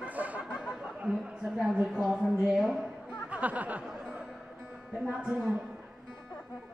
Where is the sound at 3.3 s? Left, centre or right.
Right.